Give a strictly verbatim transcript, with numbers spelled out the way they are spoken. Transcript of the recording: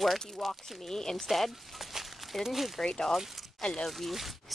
where he walks me instead. Isn't he a great dog? I love you.